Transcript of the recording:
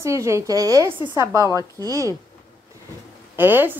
Sim, gente, é esse sabão aqui. Esse.